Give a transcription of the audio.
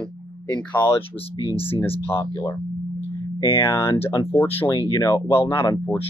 In college was being seen as popular. And unfortunately, you know, well, not unfortunately,